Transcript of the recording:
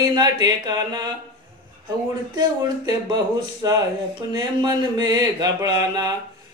ना ठिकाना, उड़ते उड़ते बहुत सा अपने मन में घबराना।